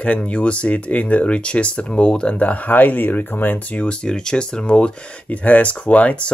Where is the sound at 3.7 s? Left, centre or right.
Centre.